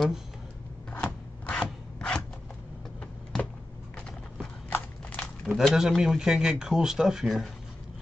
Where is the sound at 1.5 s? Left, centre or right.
Centre.